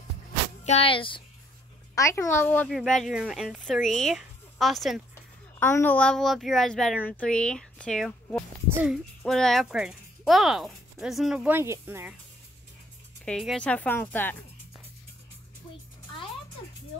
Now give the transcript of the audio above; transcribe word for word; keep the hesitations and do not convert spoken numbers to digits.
Guys, I can level up your bedroom in three. Austin, I'm gonna level up your guys' bedroom in three, two, one. What did I upgrade? Whoa! There's no blanket in there. Okay, you guys have fun with that. Wait, I have to build.